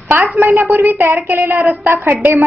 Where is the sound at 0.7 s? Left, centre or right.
Right.